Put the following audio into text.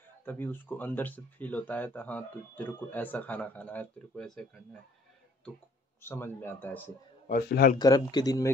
तभी उसको अंदर से फील होता है तो हाँ तो तेरे को ऐसा खाना खाना है, तेरे को ऐसे करना है, तो समझ में आता है ऐसे। और फिलहाल गर्म के दिन में।